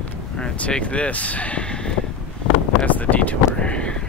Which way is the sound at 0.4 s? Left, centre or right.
Centre.